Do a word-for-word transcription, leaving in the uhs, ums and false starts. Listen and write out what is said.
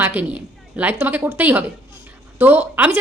মাকে নিয়ে লাইভ তোমাকে করতেই হবে। তো আমি।